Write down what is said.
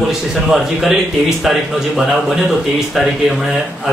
Police સ્ટેશનમાં અરજી કરેલી. 23 તારીખનો જે બનાવ બન્યો હતો, 23 તારીખે એમણે.